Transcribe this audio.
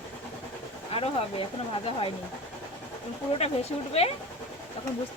আরও হবে, এখনও ভাজা হয়নি। যখন পুরোটা ভেসে উঠবে তখন বুঝতে।